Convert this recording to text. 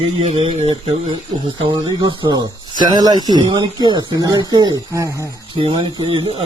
ইয়ে একটা উপস্থাপনা করছো। চ্যানেল আইসি। সেই মালিককে, চ্যানেল আইতে। হ্যাঁ হ্যাঁ। সেই মালিককে।